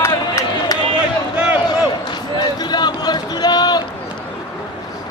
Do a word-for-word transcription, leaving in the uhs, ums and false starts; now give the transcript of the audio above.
Two down, boys, two down.